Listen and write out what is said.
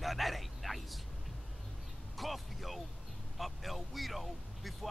Now that ain't nice. Coffee up El Guido before.